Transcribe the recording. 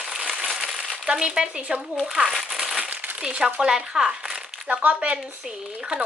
จะมีเป็นสีชมพูค่ะ สีช็อกโกแลตค่ะ แล้วก็เป็นสีขนม